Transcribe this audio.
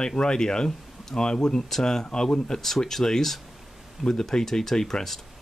Radio, I wouldn't switch these with the PTT pressed.